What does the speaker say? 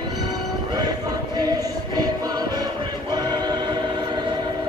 Pray for peace, people everywhere.